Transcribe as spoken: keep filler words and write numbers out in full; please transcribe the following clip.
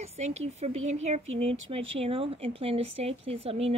Thank you for being here. If you're new to my channel and plan to stay, please let me know.